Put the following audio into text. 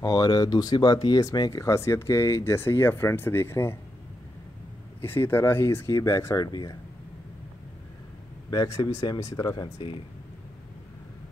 और दूसरी बात ये इसमें एक ख़ासियत के जैसे ही आप फ्रंट से देख रहे हैं इसी तरह ही इसकी बैक साइड भी है, बैक से भी सेम इसी तरह फैंसी है।